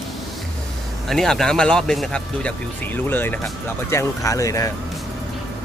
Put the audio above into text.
อันนี้อาบน้ำมารอบนึงนะครับ ดูจากผิวสีรู้เลยนะครับ เราก็แจ้งลูกค้าเลยนะฮะ